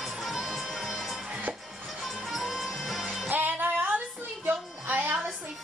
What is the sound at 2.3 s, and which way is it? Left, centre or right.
Music, centre.